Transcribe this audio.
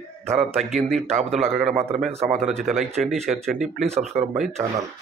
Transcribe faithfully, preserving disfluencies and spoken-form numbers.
ధర తగ్గింది. టాప్ ధరలు అక్కడక్కడ మాత్రమే. సమాచారం నచ్చితే లైక్ చేయండి, షేర్ చేయండి. Please subscribe my channel.